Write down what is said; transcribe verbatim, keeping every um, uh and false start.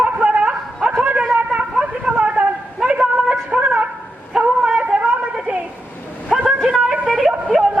Sokaklara, atölyelerden, fabrikalardan, meydanlara çıkararak savunmaya devam edeceğiz. Kadın cinayetleri yok diyorlar.